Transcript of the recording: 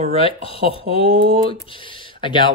All right. Oh, I got